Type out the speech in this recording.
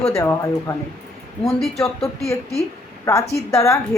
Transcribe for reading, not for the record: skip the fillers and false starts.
দেওয়া হয় ওখানে। মন্দির চত্বরটি একটি প্রাচীর দ্বারা।